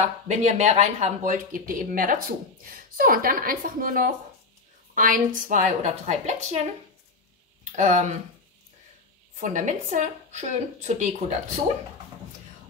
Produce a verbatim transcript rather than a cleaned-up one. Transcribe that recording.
Wenn ihr mehr reinhaben wollt, gebt ihr eben mehr dazu. So, und dann einfach nur noch ein, zwei oder drei Blättchen ähm, von der Minze schön zur Deko dazu.